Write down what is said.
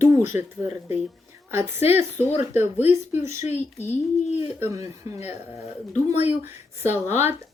Дуже твердий. А це сорт виспівший і, думаю, салат.